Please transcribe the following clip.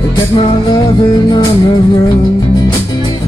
Get my loving on the run.